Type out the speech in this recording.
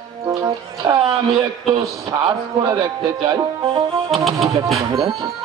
আমি একটু সার্চ করে দেখতে চাই। ঠিক আছে মহারাজ।